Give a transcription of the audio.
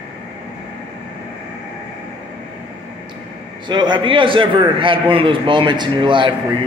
So have you guys ever had one of those moments in your life where you're